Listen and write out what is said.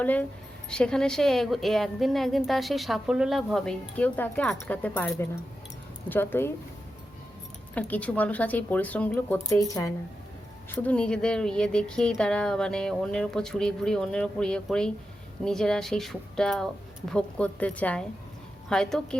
তাহলে সেখানে সে একদিন না একদিন তার সেই সাফল্য লাভ হবেই, কেউ তাকে আটকাতে পারবে না। যতই আর কিছু মানুষ আছে এই পরিশ্রমগুলো করতেই চায় না, শুধু নিজেদের ইয়ে দেখিয়েই তারা মানে অন্যের ওপর ছুরিয়ে ঘুরিয়ে অন্যের ওপর ইয়ে করেই নিজেরা সেই সুখটা ভোগ করতে চায়। হয়তো।